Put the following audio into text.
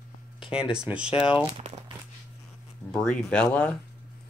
Candice Michelle, Brie Bella.